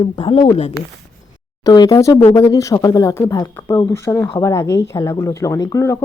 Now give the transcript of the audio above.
ভালোও লাগে। তো এটা হচ্ছে বৌভাতের দিন সকালবেলা, অর্থাৎ ভাতকাপড় অনুষ্ঠানে হবার আগেই খেলাগুলো হচ্ছিলো। অনেকগুলো রকম।